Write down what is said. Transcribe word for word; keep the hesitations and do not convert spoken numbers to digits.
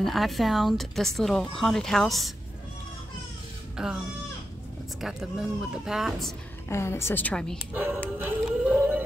And I found this little haunted house. Um, it's got the moon with the bats, and it says, try me.